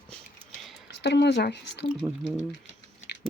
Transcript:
З термозахистом. Угу.